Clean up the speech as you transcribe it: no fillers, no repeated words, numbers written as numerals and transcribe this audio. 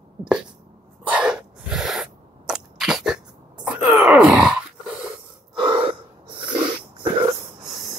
(no speech)